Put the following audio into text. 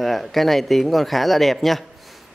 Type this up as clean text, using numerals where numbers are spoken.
Cái này tiếng còn khá là đẹp nha.